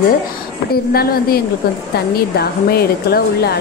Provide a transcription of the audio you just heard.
But இருந்தாலும் வந்து எங்களுக்கு வந்து தண்ணீர் தாகமே எடுக்கலை. உள்ள.